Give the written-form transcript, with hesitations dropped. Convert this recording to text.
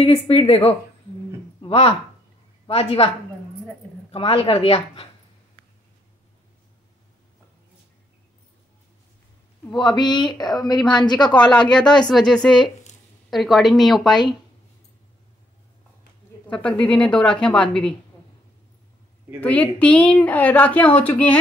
की स्पीड देखो, वाह वाह जी वाह, कमाल कर दिया। वो अभी मेरी भांजी का कॉल आ गया था, इस वजह से रिकॉर्डिंग नहीं हो पाई। तब तक दीदी ने 2 राखियाँ बांध भी दी। तो ये 3 राखियाँ हो चुकी हैं।